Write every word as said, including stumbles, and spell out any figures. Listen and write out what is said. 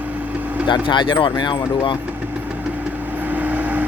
จานชายจะรอดไหมเอามาดูเอา